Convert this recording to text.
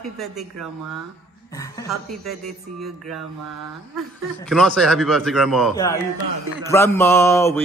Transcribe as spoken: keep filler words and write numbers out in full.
Happy birthday, Grandma. Happy birthday to you, Grandma. Can I say happy birthday, Grandma? Yeah, you can. You can. Grandma, we.